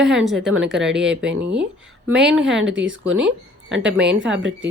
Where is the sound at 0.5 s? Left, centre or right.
Right.